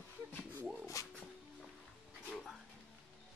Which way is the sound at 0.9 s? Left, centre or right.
Left.